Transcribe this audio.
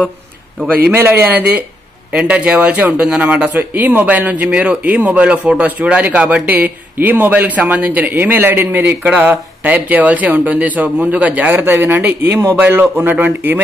ఒక email ID అనేది enter చేయవలసి ఉంటుందన్నమాట. సో ఈ మొబైల్ నుంచి మీరు ఈ మొబైల్లో ఫొటోస్ చూడాలి కాబట్టి ఈ మొబైల్కి సంబంధించిన ఈమెయిల్ ఐడిని మీరు ఇక్కడ టైప్ చేయవలసి ఉంటుంది. సో ముందుగా జాగ్రత్త వినండి, ఈ మొబైల్లో ఉన్నటువంటి ఈమెయిల్